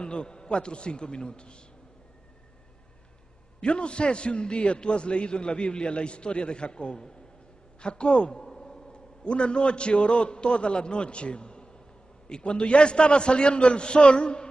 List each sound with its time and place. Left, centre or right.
0.0 s a man's voice: left
3.6 s a man's voice: left
8.5 s a sound: left
8.9 s a man's voice: left